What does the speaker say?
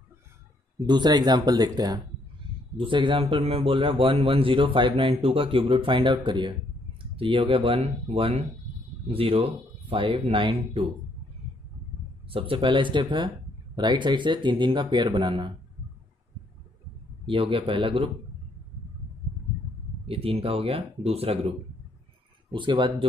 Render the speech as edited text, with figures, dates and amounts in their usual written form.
दूसरा एग्जाम्पल देखते हैं। दूसरे एग्जाम्पल में बोल रहा है 110592 का cube root find out करिए। तो ये हो गया 110592। सबसे पहला स्टेप है राइट साइड से 3 3 का पेयर बनाना। ये हो गया पहला ग्रुप, ये 3 का हो गया दूसरा ग्रुप। उसके बाद जो